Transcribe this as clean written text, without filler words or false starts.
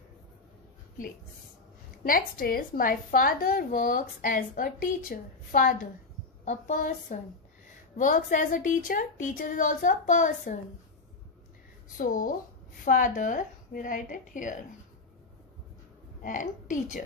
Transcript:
Place. Next is my father works as a teacher. Father, a person. Works as a teacher. Teacher is also a person. So father, we write it here. And teacher.